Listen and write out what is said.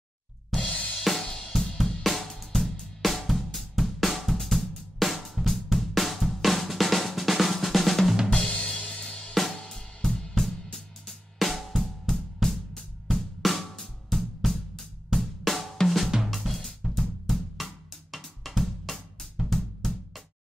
(no speech)